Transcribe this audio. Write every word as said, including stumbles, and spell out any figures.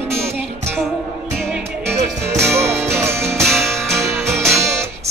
Let it go.